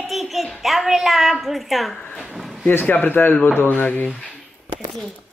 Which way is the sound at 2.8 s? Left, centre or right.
Left.